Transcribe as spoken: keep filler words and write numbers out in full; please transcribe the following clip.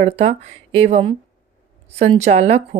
कर्ता एवं संचालक हूँ।